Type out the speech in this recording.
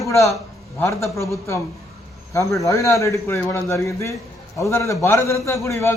కూడా భారత ప్రభుత్వం కామ్రేడ్ రవీనారాయణ రెడ్డికి కూడా ఇవ్వడం జరిగింది. అవసరమైతే భారతరత్న కూడా ఇవ్వాల్సి.